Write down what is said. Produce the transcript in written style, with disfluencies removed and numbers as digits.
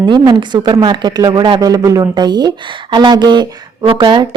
మనకి సూపర్ మార్కెట్లో కూడా అవైలబుల్ ఉంటాయి. అలాగే ఒక